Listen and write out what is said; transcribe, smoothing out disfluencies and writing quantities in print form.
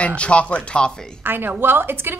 And chocolate toffee. I know. Well, it's going to